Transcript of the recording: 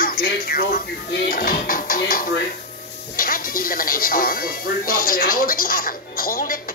You can't smoke, you can't eat, you can't drink. Can't eliminate all. For 3 fucking hours? Hold it.